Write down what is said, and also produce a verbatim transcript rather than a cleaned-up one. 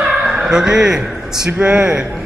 여기 집에.